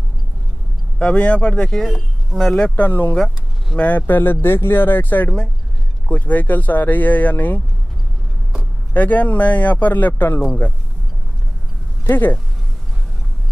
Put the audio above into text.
अभी यहाँ पर देखिए मैं लेफ्ट टर्न लूँगा। मैं पहले देख लिया राइट साइड में कुछ व्हीकल्स आ रही है या नहीं। अगेन मैं यहाँ पर लेफ्ट टर्न लूँगा, ठीक है।